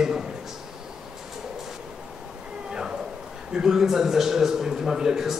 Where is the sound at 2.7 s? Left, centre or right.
Centre.